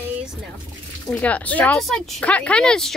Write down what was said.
No. We got this, like, kind of.